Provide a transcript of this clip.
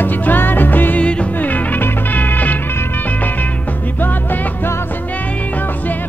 You trying to do to me? You bought that car, and now you gonna set.